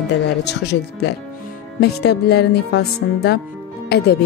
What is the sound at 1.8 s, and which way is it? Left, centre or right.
Speech, left.